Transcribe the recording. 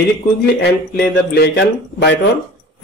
Very quickly and play the bell icon button.